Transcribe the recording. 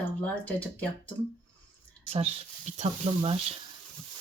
Abla cacık yaptım. Bir tatlım var.